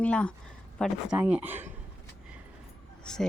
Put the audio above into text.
படுத்துட்டாங்க. சரி.